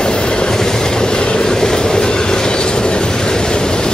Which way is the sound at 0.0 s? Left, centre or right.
Centre.